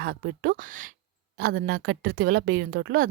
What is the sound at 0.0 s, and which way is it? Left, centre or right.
A woman's voice, right.